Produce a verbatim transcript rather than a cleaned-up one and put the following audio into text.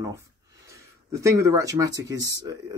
Off. The thing with the Ratchematic is uh,